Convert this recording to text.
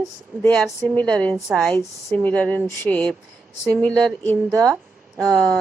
They are similar in size, similar in shape, similar in the